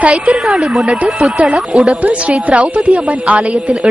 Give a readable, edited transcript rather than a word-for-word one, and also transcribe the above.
தைத்திருநாளை முன்னிட்டு புத்தளம் உடுப்பு ஸ்ரீ திரௌபதி அம்மன் ஆலயத்தில்.